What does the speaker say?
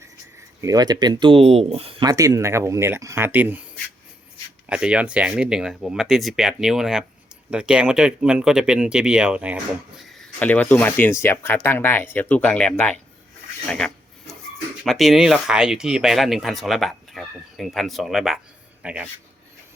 หรือว่าจะเป็นตู้ Martin นะครับผมนี่แหละ Martin อาจจะย้อนแสงนิดหนึ่งนะครับผม Martin 18 นิ้วนะครับแต่แกงมันก็จะเป็น JBL นะครับผมเขาเรียกว่าตู้ Martin เสียบขาตั้งได้ เสียบตู้กลางแรมได้ นะครับ Martin นี้เราขายอยู่ที่ใบละ 1,200 บาทนะครับผม1,200 บาทนะครับ